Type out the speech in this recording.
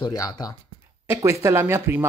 Martoriata. E questa è la mia prima